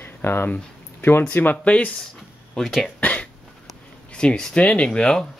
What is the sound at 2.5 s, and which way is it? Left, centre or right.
Speech, centre.